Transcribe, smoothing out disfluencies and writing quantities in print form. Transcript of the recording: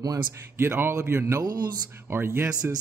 Once, get all of your no's or yeses.